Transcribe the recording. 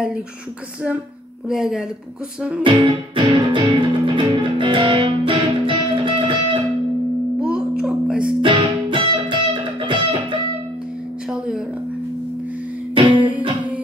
Geldik şu kısım. Buraya geldik bu kısım. Bu çok basit. Çalıyorum.